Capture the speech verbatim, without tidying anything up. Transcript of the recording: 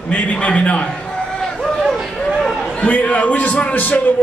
Maybe, maybe not. We, uh, we just wanted to show the world.